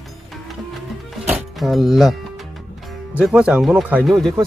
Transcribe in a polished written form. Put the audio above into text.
Allah. Jekma se ang bono khaino, jekma.